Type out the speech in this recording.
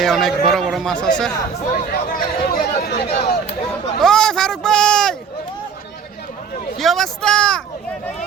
অনেক বড় বড় মাছ আছে। ও ফারুক ভাই, কি অবস্থা?